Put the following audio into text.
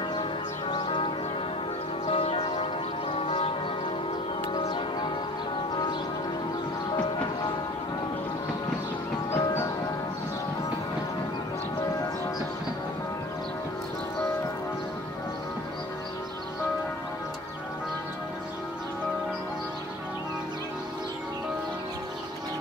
(no speech)